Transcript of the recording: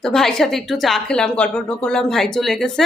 তো ভাইয়ের সাথে একটু চা খেলাম, গল্প গল্প করলাম, ভাই চলে গেছে।